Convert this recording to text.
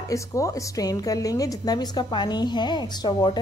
इसको स्ट्रेन कर लेंगे, जितना भी इसका पानी है, एक्स्ट्रा वाटर।